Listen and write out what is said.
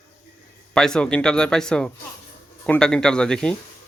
পাইছো কিন্ডার জয়? পাইছো? কোনটা কিন্ডার জয় দেখি।